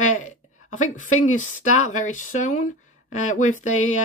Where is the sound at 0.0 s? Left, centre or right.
Left.